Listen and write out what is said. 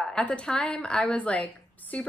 At the time, I was like super